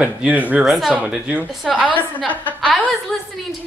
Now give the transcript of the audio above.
You didn't rear end someone, did you? So I was, no, I was listening to